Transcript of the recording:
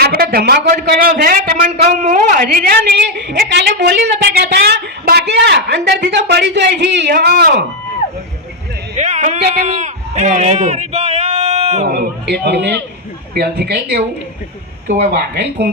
આપણે ધમાકો જ કર્યો છે. તમને કહું, હું હરી રહ્યા ની એ કાલે બોલી નતા કહેતા, બાકી આ અંદરથી તો બળી જાય છે. હા, સમજ્યા તમે? એક મિનિટ, પહેલથી કહી દેવું કે હવે વાઘઈ.